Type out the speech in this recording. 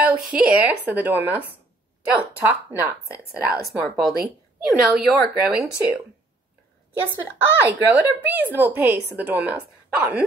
Here, said the Dormouse. Don't talk nonsense, said Alice more boldly. You know you're growing too. Yes, but I grow at a reasonable pace, said the Dormouse. Not